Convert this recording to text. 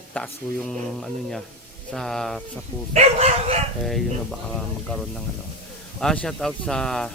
Taas ko yung ano niya sa puso. Eh yun na, baka magkaroon ng ano. Shout out sa